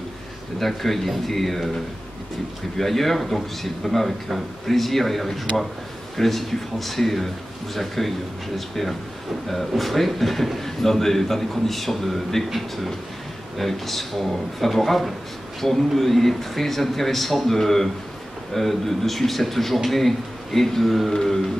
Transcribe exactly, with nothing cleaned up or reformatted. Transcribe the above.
D'accueil était, euh, était prévu ailleurs, donc c'est vraiment avec plaisir et avec joie que l'Institut français vous accueille, je l'espère, euh, au frais, dans des, dans des conditions d'écoute euh, qui seront favorables. Pour nous, il est très intéressant de, de, de suivre cette journée et de